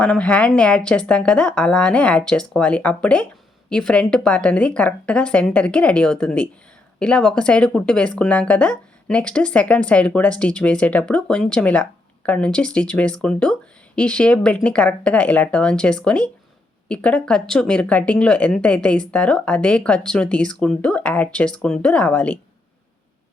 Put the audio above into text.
మనం హ్యాండ్ని యాడ్ చేస్తాం కదా, అలానే యాడ్ చేసుకోవాలి. అప్పుడే ఈ ఫ్రంట్ పార్ట్ అనేది కరెక్ట్గా సెంటర్కి రెడీ అవుతుంది. ఇలా ఒక సైడ్ కుట్టు వేసుకున్నాం కదా, next second side కూడా స్టిచ్ వేసేటప్పుడు కొంచెం ఇలా ఇక్కడ నుంచి స్టిచ్ వేసుకుంటూ ఈ షేప్ బెల్ట్ని కరెక్ట్గా ఇలా టర్న్ చేసుకొని ఇక్కడ ఖర్చు మీరు కటింగ్లో ఎంత అయితే ఇస్తారో అదే ఖర్చును తీసుకుంటూ యాడ్ చేసుకుంటూ రావాలి.